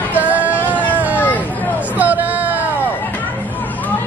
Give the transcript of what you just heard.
Dang! Slow down!